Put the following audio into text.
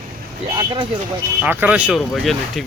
1100 रुपये. 1100 रुपये गेले, ठीक.